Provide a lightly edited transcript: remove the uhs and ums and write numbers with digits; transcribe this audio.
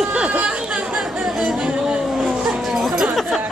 Come on, Zach.